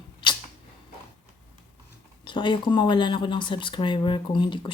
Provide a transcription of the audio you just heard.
So, ayoko mawalan ako ng subscriber kung hindi ko.